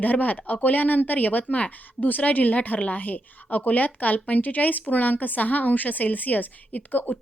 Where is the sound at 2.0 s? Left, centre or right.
Left.